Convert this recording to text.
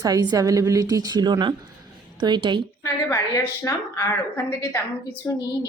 Size availability ছিল না, তো এটাই। আগে বাড়ি আসলাম, আর ওখান থেকে তেমন কিছু নিইনি।